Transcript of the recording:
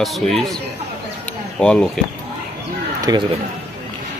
Switch all ওকে, ঠিক আছে। দেখুন।